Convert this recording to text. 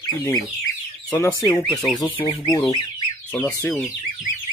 Que lindo. Só nasceu um, pessoal. Os outros ovos gorou. Só nasceu um.